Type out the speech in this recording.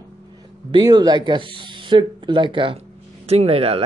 Build like a thing like that.